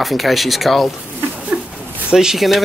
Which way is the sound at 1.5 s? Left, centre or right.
Right.